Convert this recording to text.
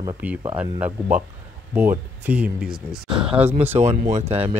My people, and a go back bout fi him business. As mi seh one more time, mi